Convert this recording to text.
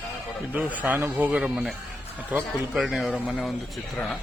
ಇದು ಶಾನುಭೋಗರ ಮನೆ ಅಥವಾ ಕುಲಕರ್ಣಿಯವರ ಮನೆ ಒಂದು ಚಿತ್ರಣ.